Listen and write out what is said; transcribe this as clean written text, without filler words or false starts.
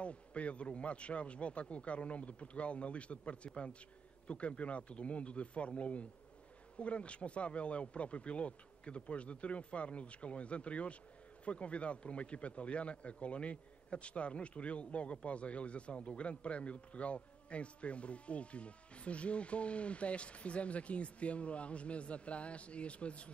Pedro Matos Chaves volta a colocar o nome de Portugal na lista de participantes do Campeonato do Mundo de Fórmula 1. O grande responsável é o próprio piloto, que depois de triunfar nos escalões anteriores, foi convidado por uma equipa italiana, a Coloni, a testar no Estoril logo após a realização do Grande Prémio de Portugal em setembro último. Surgiu com um teste que fizemos aqui em setembro, há uns meses atrás, e as coisas